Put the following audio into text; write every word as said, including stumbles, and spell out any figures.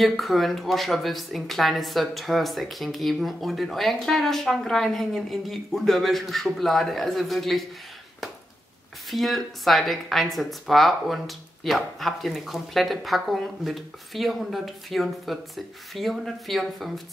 Ihr könnt Washer Whiffs in kleine Satinsäckchen geben und in euren Kleiderschrank reinhängen, in die Unterwäschenschublade. Also wirklich vielseitig einsetzbar und ja, habt ihr eine komplette Packung mit vierhundertvierundvierzig, vierhundertvierundfünfzig.